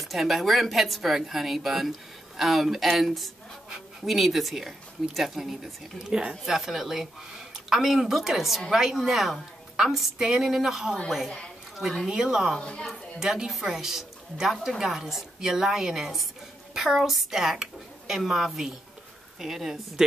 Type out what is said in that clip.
10, but we're in Pittsburgh, honey bun, and we need this here. We definitely need this here. Yes. Definitely. I mean, look at us right now. I'm standing in the hallway with Nia Long, Dougie Fresh, Dr. Goddess, your Lioness, Pearl Stack, and Mavi. There it is.